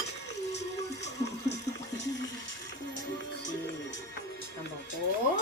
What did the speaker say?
그렇지. 다 먹어.